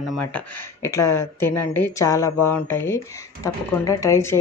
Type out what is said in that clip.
అన్నమాట. ఇట్లా తినండి, చాలా బాగుంటాయి. తప్పకుండా ట్రై చేయండి.